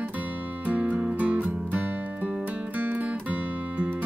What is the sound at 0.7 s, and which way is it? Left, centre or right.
Music, right.